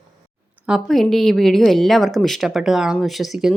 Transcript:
അപ്പോൾ എന്റെ ഈ വീഡിയോ എല്ലാവർക്കും ഇഷ്ടപ്പെട്ട് കാണുമെന്ന് വിശ്വസിക്കുന്നു.